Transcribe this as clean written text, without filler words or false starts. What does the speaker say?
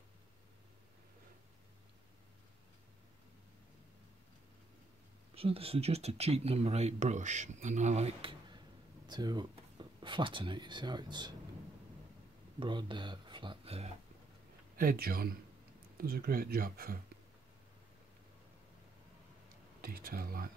So this is just a cheap number 8 brush, and I like to flatten it. You see how it's broad there, flat there, edge on. Does a great job for detail like